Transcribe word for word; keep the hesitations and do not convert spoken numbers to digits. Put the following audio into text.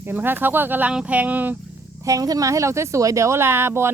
เห็นไหมคะเขาก็กำลังแทงแทงขึ้นมาให้เราสวยๆเดี๋ยวเวลาบอน